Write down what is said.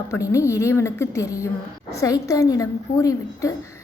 அப்படின்னு இறைவனுக்கு தெரியும். சைத்தானிடம் கூறிவிட்டு.